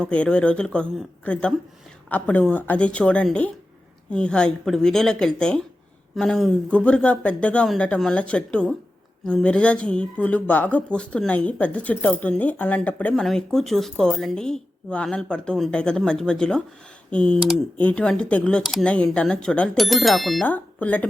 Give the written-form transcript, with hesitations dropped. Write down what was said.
ఒక 20 రోజుల క్రితం. అప్పుడు అది చూడండి. ఇక ఇప్పుడు వీడియోలోకి వెళ్తే మనం గుబురుగా పెద్దగా ఉండటం వల్ల చెట్టు విరజాజి పూలు బాగా పూస్తున్నాయి, పెద్ద చెట్టు అవుతుంది. అలాంటప్పుడే మనం ఎక్కువ చూసుకోవాలండి. వానలు పడుతూ ఉంటాయి కదా మధ్య మధ్యలో, ఈ ఎటువంటి తెగులు వచ్చిందా ఏంటన్నది చూడాలి. తెగులు రాకుండా పుల్లటి.